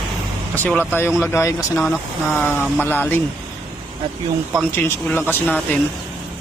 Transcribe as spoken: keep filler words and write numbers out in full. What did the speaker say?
Kasi wala tayong lagayan kasi ng ano, na malalim. At yung pang change oil lang kasi natin.